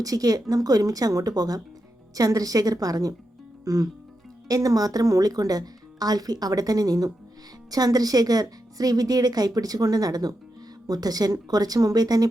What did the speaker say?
ഉച്ചയ്ക്ക് നമുക്ക് ഒരുമിച്ച് അങ്ങോട്ട് പോകാം, ചന്ദ്രശേഖർ പറഞ്ഞു. എന്ന് മാത്രം മൂളിക്കൊണ്ട് ആൽഫി അവിടെ തന്നെ നിന്നു. ചന്ദ്രശേഖർ ശ്രീവിദ്യയുടെ കൈപ്പിടിച്ചുകൊണ്ട് നടന്നു. മുത്തശ്ശൻ കുറച്ചു മുമ്പേ തന്നെ